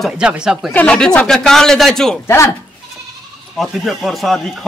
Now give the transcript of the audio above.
जबै सब कोई। लेडीज सबके कहाँ ले जाइ छु? चल। अतबे प्रसादी।